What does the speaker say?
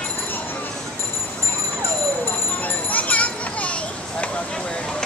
Back out the way.